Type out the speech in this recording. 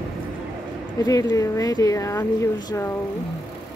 Really very unusual.